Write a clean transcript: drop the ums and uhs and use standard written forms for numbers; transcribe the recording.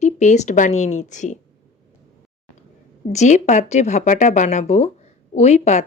Paste বানিয়ে নিচ্ছি। যে পাত্রে ভাপাটা বানাবো ওই পাত্রে।